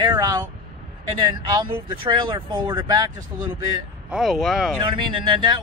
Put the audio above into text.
Air out, and then I'll move the trailer forward or back just a little bit. Oh, wow. You know what I mean? And then that